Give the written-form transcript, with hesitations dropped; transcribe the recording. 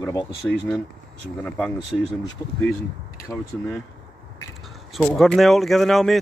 What about the seasoning? So we're going to bang the seasoning. We'll just put the peas and carrots in there. So what we've got in there all together now, mate?